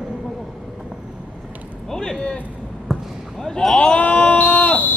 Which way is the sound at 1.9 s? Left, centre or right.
Centre.